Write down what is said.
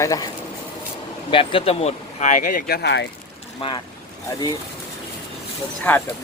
นะ แบตก็จะหมดถ่ายก็อยากจะถ่ายมาอันนี้ รสชาติแบบ